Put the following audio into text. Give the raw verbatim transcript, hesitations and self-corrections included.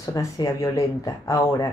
Sea violenta. Ahora,